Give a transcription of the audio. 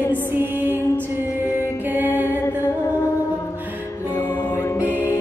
Sing together. Lord,